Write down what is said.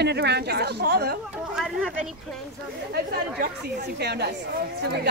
It around, Josh. Well, I don't have any plans on Outside of Druxy's, he found us. So we got.